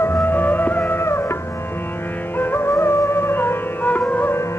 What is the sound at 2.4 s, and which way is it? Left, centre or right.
Music, left.